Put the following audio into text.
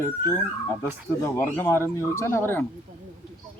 ഏറ്റവും അധസ്ഥിത വർഗമാരെന്ന് ചോദിച്ചാൽ അവരെയാണ്.